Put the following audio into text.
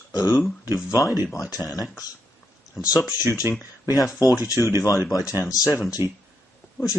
O divided by tan x, and substituting, we have 42 divided by tan 70, which